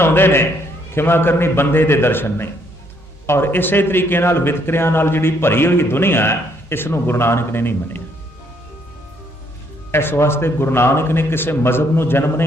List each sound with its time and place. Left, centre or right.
0.0 s a man's voice: left
9.9 s a man's voice: left